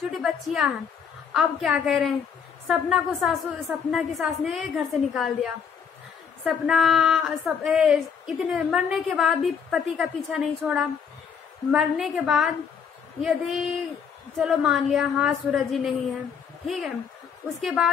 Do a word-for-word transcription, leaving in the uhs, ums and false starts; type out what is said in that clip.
छोटी बच्चियां हैं। अब क्या कह रहे हैं, सपना को सासू, सपना की सास ने घर से निकाल दिया। सपना सब ए, इतने मरने के बाद भी पति का पीछा नहीं छोड़ा। मरने के बाद यदि चलो मान लिया हाँ सूरज जी नहीं है, ठीक है, उसके बाद।